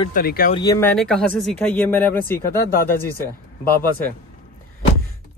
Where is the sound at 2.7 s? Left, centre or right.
Left.